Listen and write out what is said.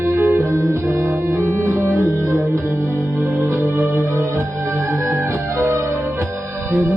เป็นฉันไม่ใยดี เห็น